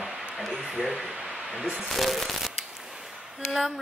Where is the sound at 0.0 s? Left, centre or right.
Centre.